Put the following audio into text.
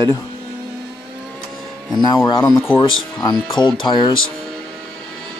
And now we're out on the course on cold tires.